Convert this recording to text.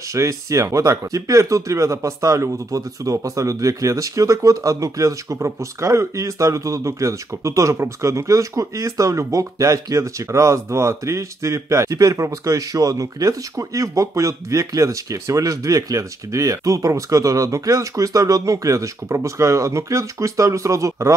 6, 7. Вот так вот. Теперь тут, ребята, поставлю вот тут вот отсюда поставлю две клеточки. Вот так вот. Одну клеточку пропускаю и ставлю тут одну клеточку. Тут тоже пропускаю одну клеточку и ставлю в бок 5 клеточек. Раз, два, три, четыре, пять. Теперь пропускаю еще одну клеточку и в бок пойдет две клеточки. Всего лишь две клеточки, две. Тут пропускаю тоже одну клеточку и ставлю одну клеточку. Пропускаю одну клеточку и ставлю сразу раз,